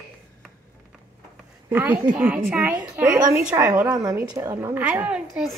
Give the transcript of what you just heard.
Can I try? Wait, let me try. Hold on. Let me try. Let Mommy try. I want to.